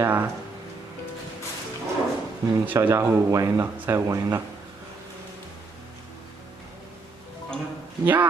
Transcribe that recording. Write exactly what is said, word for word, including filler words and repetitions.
呀，嗯，小家伙闻了，在闻了。呀。